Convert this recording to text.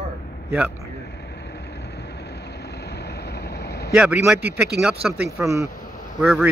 Yep. Yeah, but he might be picking up something from wherever.